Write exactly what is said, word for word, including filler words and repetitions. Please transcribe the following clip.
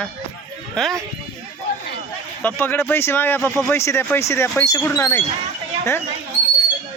हा, पप्पाकडे पैसे मागा, पप्पा पैसे द्या, पैसे द्या. पैसे कुठून आणायचे? हा?